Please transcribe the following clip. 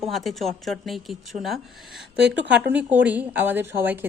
হাতে চটচট নেই, কিচ্ছু না। তো একটু খাটুনি করি, আমাদের সবাই খেতে।